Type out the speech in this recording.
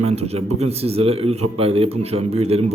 Hoca. Bugün sizlere ölü toprağıyla yapılmış olan büyülerin